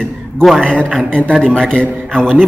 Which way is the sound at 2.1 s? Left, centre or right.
Centre.